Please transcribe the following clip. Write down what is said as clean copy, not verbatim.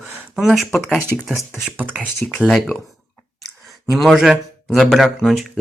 Bo nasz podkaścik to jest też podkaścik Lego. Nie może zabraknąć.